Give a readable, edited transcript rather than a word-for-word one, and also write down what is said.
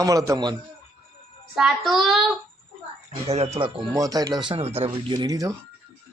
મળે તમને. સાતુ. થોડા કોમમાં હતા એટલે છે ને વધારે વિડીયો નહીં લીધો.